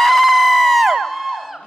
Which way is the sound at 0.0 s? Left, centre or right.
Centre.